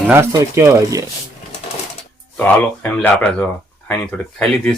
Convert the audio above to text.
નાસ્તો કેવો છે? તો હાલો ફેમિલી, આપણે જો ખાની થોડીક ખાઈ લીધી.